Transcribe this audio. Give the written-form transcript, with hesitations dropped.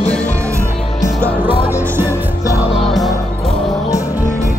Дороги всегда.